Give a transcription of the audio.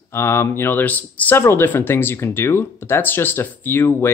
You know, there's several different things you can do, but that's just a few ways.